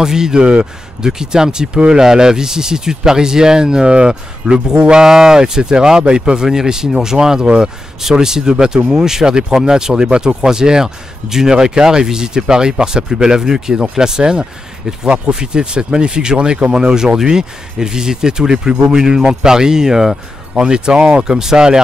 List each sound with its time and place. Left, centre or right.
0.0 s speech: right
5.0 s a man's voice: right
20.5 s speech: right